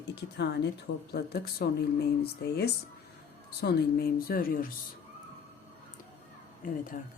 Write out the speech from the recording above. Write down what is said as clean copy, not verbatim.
İki tane topladık. Son ilmeğimizdeyiz. Son ilmeğimizi örüyoruz. Evet arkadaşlar.